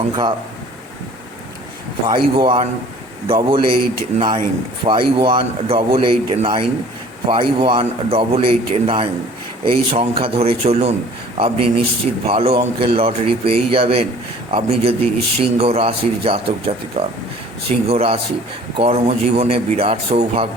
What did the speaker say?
সংখ্যা 51889, 51889, 51889। এই সংখ্যা ধরে চলুন, আপনি নিশ্চিত ভালো অঙ্কের লটারি পেয়েই যাবেন। আপনি যদি সিংহ রাশির জাতক জাতিকা হন। সিংহ রাশি কর্মজীবনে বিরাট সৌভাগ্য।